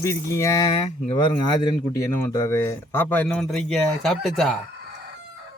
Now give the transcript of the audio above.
எப்படி இருக்கீங்க? இங்கே பாருங்க, ஆதிரன் குட்டி என்ன பண்ணுறாரு? பாப்பா என்ன பண்ணுறீங்க? சாப்பிட்டுச்சா?